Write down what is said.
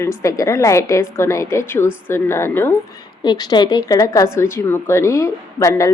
దగ్గర లైట్ వేసుకొని అయితే చూస్తున్నాను. నెక్స్ట్ అయితే ఇక్కడ కసువు చిమ్ముకొని బండలు.